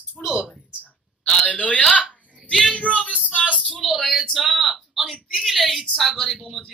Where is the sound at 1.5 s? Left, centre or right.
Left.